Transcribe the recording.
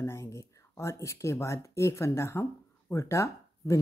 बनाएंगे और इसके बाद एक फंदा हम उल्टा।